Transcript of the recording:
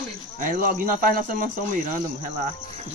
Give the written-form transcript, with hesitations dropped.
Aí logo nós faz nossa mansão Miranda, mano, relaxa.